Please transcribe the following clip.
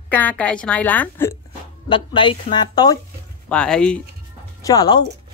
ការកែច្នៃឡានដឹកដីខ្នាតតូចបាទហើយចុះឥឡូវ។